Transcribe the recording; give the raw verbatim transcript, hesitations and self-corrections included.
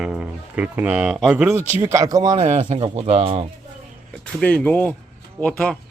어, 그렇구나. 아, 그래도 집이 깔끔하네, 생각보다. Today no water?